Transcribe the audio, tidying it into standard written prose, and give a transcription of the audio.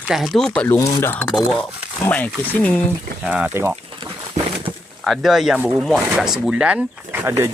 Atas tu Pak Long dah bawa mai ke sini. Ha, tengok. Ada yang berumur dekat sebulan, ada.